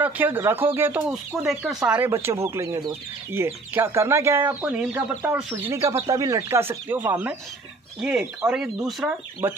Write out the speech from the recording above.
रखोगे तो उसको देखकर सारे बच्चे भूख लेंगे दोस्त। ये क्या करना क्या है आपको, नीम का पत्ता और सुजनी का पत्ता भी लटका सकते हो फार्म में, ये एक। और एक दूसरा, बच्चों।